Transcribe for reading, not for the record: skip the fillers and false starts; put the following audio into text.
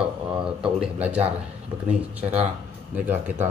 Tau ulih belajar bekeni cara nyaga kita.